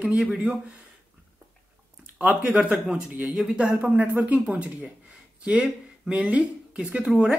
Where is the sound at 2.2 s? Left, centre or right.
Right.